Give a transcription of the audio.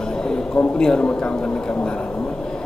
कम्पनीहरूमा काम गर्ने कामदारहरूमा।